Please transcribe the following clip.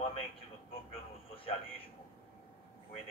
Homem que lutou pelo socialismo, o